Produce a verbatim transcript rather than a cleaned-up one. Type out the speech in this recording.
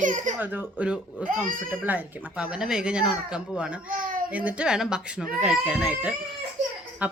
എനിക്കും അത് ഒരു കംഫർട്ടബിൾ ആയിരിക്കും. അപ്പോൾ അവനെ വേഗം ഞാൻ ഉറക്കാൻ പോവാണ്. എന്നിട്ട് വേണം ഭക്ഷണമൊക്കെ കഴിക്കാനായിട്ട്.